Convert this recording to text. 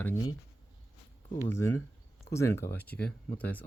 Kuzyn, kuzynka właściwie, bo to jest.